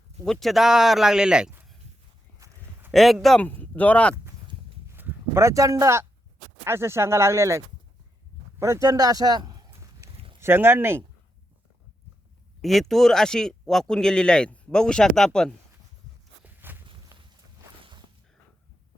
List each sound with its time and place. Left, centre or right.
0.3 s speech: centre
2.4 s a sound: right
2.9 s speech: centre
3.4 s speech: left
4.9 s speech: right
8.8 s speech: right
9.4 s a sound: right
10.4 s speech: right
12.6 s speech: centre
16.4 s walk: right